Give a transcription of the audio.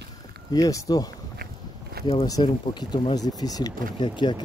Y esto ya va a ser un poquito más difícil porque aquí hay que